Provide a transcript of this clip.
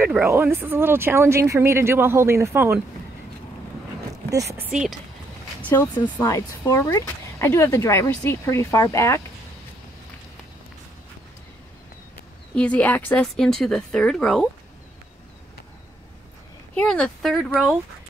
Row, and this is a little challenging for me to do while holding the phone. This seat tilts and slides forward. I do have the driver's seat pretty far back. Easy access into the third row. Here in the third row,